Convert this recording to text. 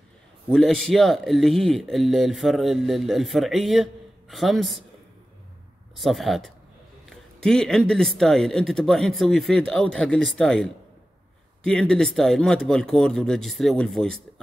والاشياء اللي هي الفرعية 5 صفحات. تي عند ال style، انت تبغى الحين تسوي fade out حق ال style، تي عند ال style، ما تبغى ال chord وال registry وال voice.